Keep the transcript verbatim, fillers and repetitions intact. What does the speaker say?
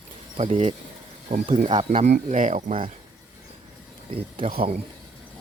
พอดีผมเพิ่งอาบน้ำแร่ออกมา ที่เจ้าของ